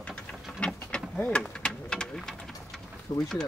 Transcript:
Hey. So we should have.